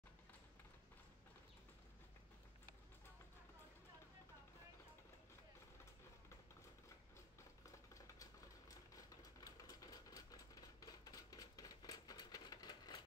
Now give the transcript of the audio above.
(no speech)